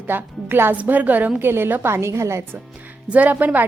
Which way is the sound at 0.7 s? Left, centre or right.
Right.